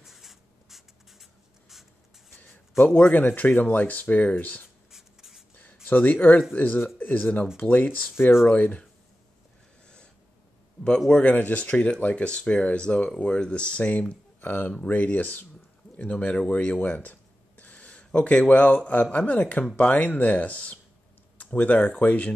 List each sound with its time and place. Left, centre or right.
0.0 s writing: centre
2.3 s a sound: left
2.8 s speech: left
4.9 s writing: centre
5.9 s speech: left
11.1 s speech: left
14.4 s speech: left
16.0 s speech: left